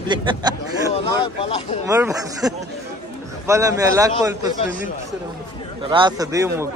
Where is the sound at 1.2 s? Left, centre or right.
Centre.